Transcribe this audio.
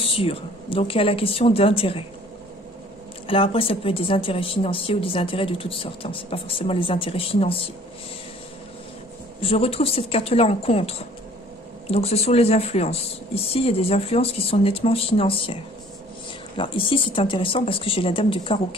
Sûr. Donc il y a la question d'intérêt. Alors après, ça peut être des intérêts financiers ou des intérêts de toutes sortes. Hein. C'est pas forcément les intérêts financiers. Je retrouve cette carte-là en contre. Donc ce sont les influences. Ici, il y a des influences qui sont nettement financières. Alors ici, c'est intéressant parce que j'ai la dame de carreau.